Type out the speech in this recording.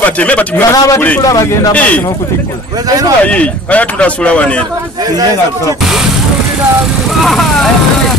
Bateme batikula bagenda maaso n'okutikkula. Enkuba yiiyo kaya tunasula wano era.